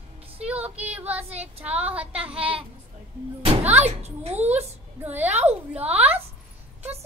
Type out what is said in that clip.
किसी की बस एक चाहत है, नया जोश, नया उल्लास। बस।